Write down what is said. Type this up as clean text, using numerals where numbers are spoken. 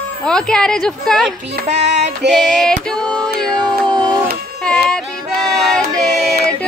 Okay, అరే జుఫ్కా. Happy birthday to you, happy birthday.